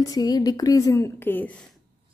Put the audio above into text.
See decreasing case.